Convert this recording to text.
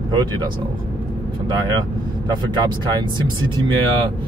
Hört ihr das auch. Von daher, dafür gab es kein SimCity mehr.